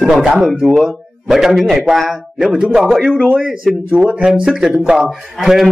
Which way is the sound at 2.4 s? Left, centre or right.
Centre.